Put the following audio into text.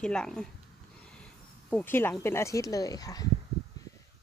ทีหลัง ปลูกทีหลังเป็นอาทิตย์เลยค่ะ